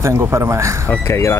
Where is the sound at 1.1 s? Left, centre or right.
Left.